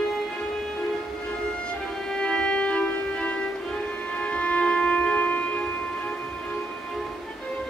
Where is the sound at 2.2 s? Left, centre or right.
Centre.